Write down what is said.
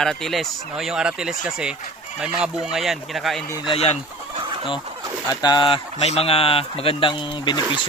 Aratiles, no? Yung aratiles kasi may mga bunga yan, kinakain din nila yan, no? At may mga magandang benepisyo.